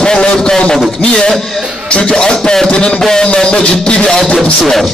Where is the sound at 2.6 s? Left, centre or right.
Left.